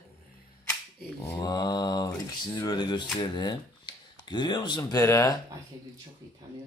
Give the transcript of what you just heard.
Wow, ikisini böyle gösterelim. Görüyor musun Pera? Ayşegül çok iyi tanıyor.